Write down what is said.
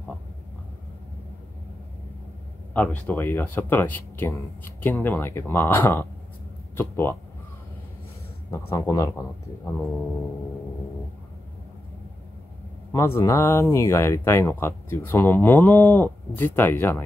ある人がいらっしゃったら必見、必見でもないけど、まあ、ちょっとは、なんか参考になるかなっていう。まず何がやりたいのかっていう、そのもの自体じゃない。